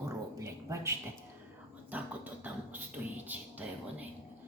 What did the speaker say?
Роблять, бачите, отак ото там стоїть, та й вони.